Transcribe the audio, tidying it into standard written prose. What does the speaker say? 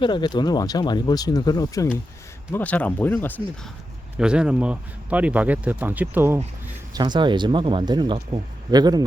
특별하게 돈을 왕창 많이 벌 수 있는 그런 업종이 뭐가 잘 안 보이는 것 같습니다. 요새는 뭐 파리 바게트 빵집도 장사가 예전만큼 안 되는 것 같고, 왜 그런가?